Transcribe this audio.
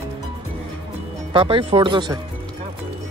पापा ही फोड़ दो से।